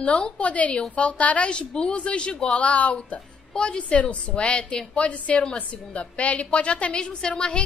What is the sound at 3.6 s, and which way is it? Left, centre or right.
A woman's voice, left.